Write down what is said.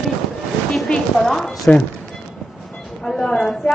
Sì, piccolo? Sì. Allora, siamo.